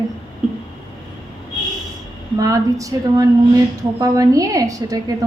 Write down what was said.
মা দিচ্ছে তোমার নুনের থোপা বানিয়ে, সেটাকে।